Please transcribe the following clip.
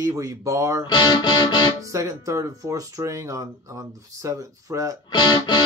Where you bar second, third, and fourth string on the seventh fret.